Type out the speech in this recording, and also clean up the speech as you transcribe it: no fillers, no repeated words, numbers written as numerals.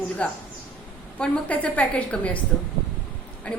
मुलगा, पण मग त्याचं पॅकेज कमी असतं. आणि.